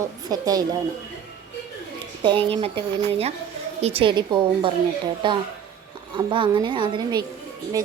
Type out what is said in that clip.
സെറ്റായില്ല അവന്. തേങ്ങയും മറ്റേ വീണ് കഴിഞ്ഞാൽ ഈ ചെടി പോവും പറഞ്ഞിട്ട് കേട്ടോ. അപ്പോൾ അങ്ങനെ അതിനും.